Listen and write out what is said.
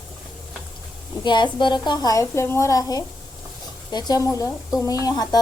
Gas बरं का हाय फ्लेमवर आहे, त्याच्यामुळं तुम्ही हातात.